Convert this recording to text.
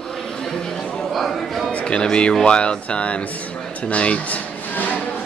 It's gonna be wild times tonight.